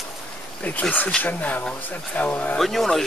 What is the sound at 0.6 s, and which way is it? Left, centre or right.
Speech, left.